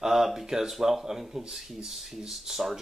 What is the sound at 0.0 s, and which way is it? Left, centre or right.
Speech, centre.